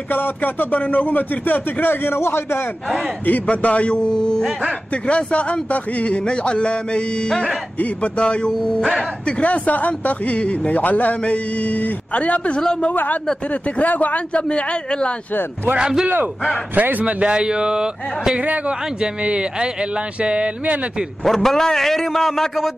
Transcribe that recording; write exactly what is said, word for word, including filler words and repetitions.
Kala adkaato dan inooguma jirtee, Tigreegiina waxay dhaheen: "Iibadaayu Tigreesa antakhiinay callaamay, iibadaayu Tigreesa antakhiinay callaamay." Aryaa Bislowma waxaadna tiri Tigreegu canjamiicay cilaansheen? War Cabdullow, rays madaayo Tigreegu canjamiicay cilaansheen miyaadna tiri? War ballaahi ceeri maa maa ka.